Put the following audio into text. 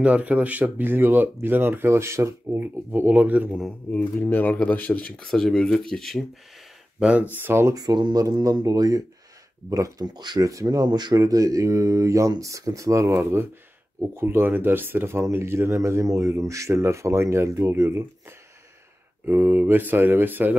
Arkadaşlar bilen arkadaşlar olabilir bunu. Bilmeyen arkadaşlar için kısaca bir özet geçeyim. Ben sağlık sorunlarından dolayı bıraktım kuş üretimini ama şöyle de yan sıkıntılar vardı. Okulda hani derslere falan ilgilenemediğim oluyordu. Müşteriler falan geldiği oluyordu. Vesaire vesaire.